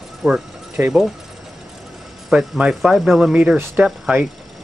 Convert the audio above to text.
work table, but my 5 millimeter step height